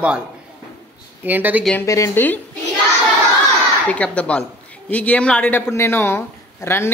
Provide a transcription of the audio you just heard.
Ball. ఏంటది game పేరేంటి? Pick up the ball. ఈ గేమ్లో ఆడేటప్పుడు నేను రన్నింగ్.